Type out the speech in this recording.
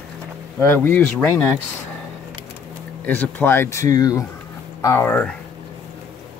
All right, we use Rain-X is applied to our